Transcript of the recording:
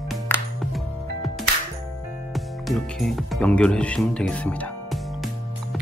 이렇게 연결을 해주시면 되겠습니다.